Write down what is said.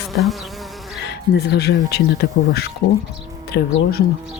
Став, незважаючи на таку важку, тривожну.